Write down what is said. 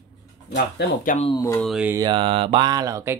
Rồi tới 113 là cây.